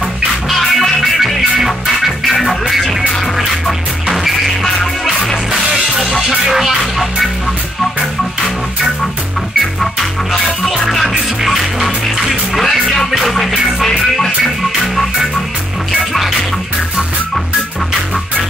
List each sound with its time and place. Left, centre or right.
0.5 s music: centre
5.9 s music: centre
10.7 s music: centre